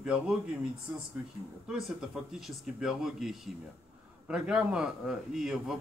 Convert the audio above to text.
Биологию, медицинскую химию. То есть это фактически биология и химия. Программа и в